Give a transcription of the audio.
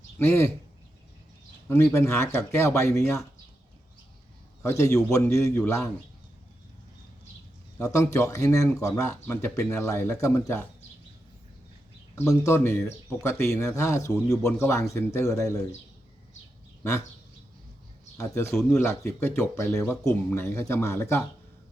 นี่ มันมีปัญหากับแก้วใบนี้ เขาจะอยู่บนหรืออยู่ล่าง เราต้องเจาะให้แน่นก่อนว่ามันจะเป็นอะไรแล้วก็มันจะ เบื้องต้นนี่ปกตินะถ้าศูนย์อยู่บนก็วาง center ได้เลย นะ อาจจะศูนย์อยู่หลักสิบก็จบไปเลยว่ากลุ่มไหนเขาจะมาแล้วก็